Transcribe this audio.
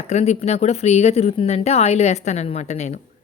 చక్రం తిప్పినా కూడా ఫ్రీగా తిరుగుతుందంటే ఆయిల్ వేస్తానన్నమాట నేను.